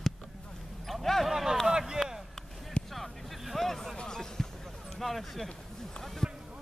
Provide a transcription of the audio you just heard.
Tak jest! Znaleźć się.